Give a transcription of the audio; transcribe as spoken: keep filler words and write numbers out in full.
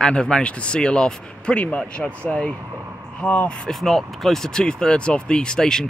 And have managed to seal off pretty much, I'd say, half, if not close to two-thirds of the station.